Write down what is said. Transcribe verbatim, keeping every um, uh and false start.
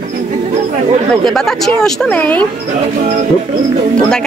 Vai ter batatinha hoje também, hein? Toda